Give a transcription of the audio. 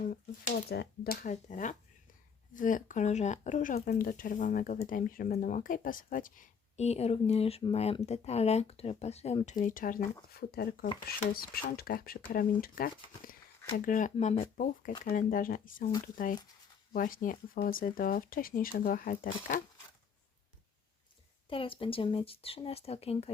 Wodze do haltera w kolorze różowym do czerwonego wydaje mi się, że będą ok pasować i również mają detale, które pasują, czyli czarne futerko przy sprzączkach, przy karabinczykach. Także mamy połówkę kalendarza i są tutaj właśnie wozy do wcześniejszego halterka. Teraz będziemy mieć 13 okienko.